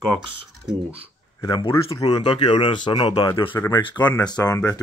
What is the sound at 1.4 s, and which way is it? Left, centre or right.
Speech, left.